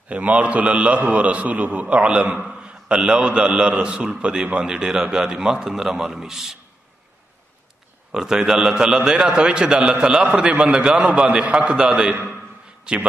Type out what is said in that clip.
ما ورته الله ورسوله اعلم، الله او د الله رسول په دې باندې ډېر آګاه دي، ما ته نه را معلومیږي. ورته د الله تعالی دی راته وایي چې د الله تعالی پر دې بندګانو باندې حق دا دی چې.